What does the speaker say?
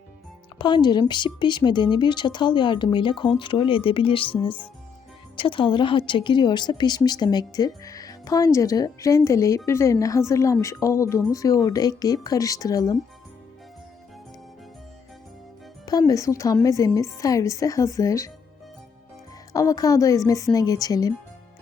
Pancarın pişip pişmediğini bir çatal yardımıyla kontrol edebilirsiniz. Çatal rahatça giriyorsa pişmiş demektir. Pancarı rendeleyip üzerine hazırlanmış olduğumuz yoğurdu ekleyip karıştıralım. Pembe Sultan mezemiz servise hazır. Avokado ezmesine geçelim.